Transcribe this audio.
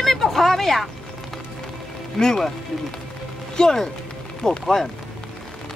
မ့ၢ်ပိာ်ခွါမ့ၢ်ယၤ. မ့ၢ်ဝဲ, ကၠီန့ၣ် ပိာ်ခွါယၤ.